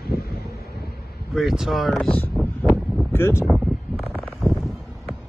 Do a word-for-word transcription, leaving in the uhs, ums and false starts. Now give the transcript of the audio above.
Rear tyre is good.